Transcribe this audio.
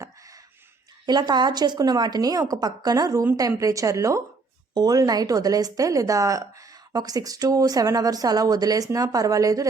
ఇలా తయారు చేసుకున్న వాటిని ఒక పక్కన రూమ్ టెంపరేచర్లో ఓల్ నైట్ వదిలేస్తే, లేదా ఒక 6 to 7 hours అలా వదిలేసినా పర్వాలేదు.